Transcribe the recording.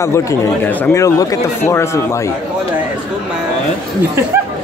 Not looking at you guys. I'm gonna look at the fluorescent light.